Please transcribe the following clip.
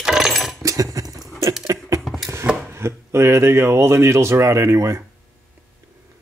There they go. All the needles are out anyway.